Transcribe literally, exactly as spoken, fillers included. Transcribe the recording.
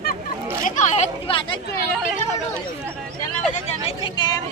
એ તો હવે વાત જ જોઈએ. ચાલો, બધા જમે છે કેમ?